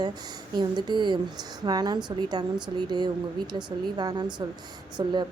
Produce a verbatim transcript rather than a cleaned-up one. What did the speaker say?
நீ வந்துட்டு வேணான்னு சொல்லிட்டாங்கன்னு சொல்லிவிடு, உங்கள் வீட்டில் சொல்லி வேணான்னு சொல் சொல்லு.